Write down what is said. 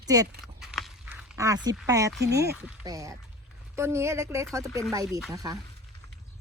7 18ทีนี้ 18ต้นนี้เล็กๆเขาจะเป็นใบบิดนะคะ